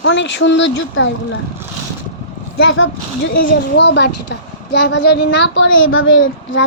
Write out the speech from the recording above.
অনেক সুন্দর জুতা এগুলা। জাইফা এই যে রবার্ট, এটা জাইফা যদি না পরে এভাবে।